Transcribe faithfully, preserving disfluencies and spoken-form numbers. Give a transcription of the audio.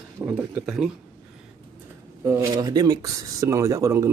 Korang tarik getah ni. Uh, dia mix senang saja, korang.